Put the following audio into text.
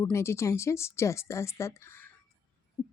उडण्याचे chances जास्त असतात.